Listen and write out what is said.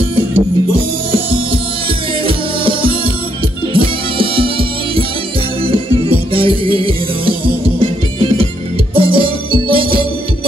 โอ้ย หา กันบ่ได้ ดอก โอ้โอ้โอ้โอ้